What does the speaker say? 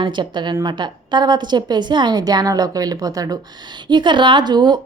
అని చెప్తాడనమాట. తర్వాత చెప్పేసి ఆయన ధ్యానంలోకి వెళ్ళిపోతాడు. ఇక రాజు.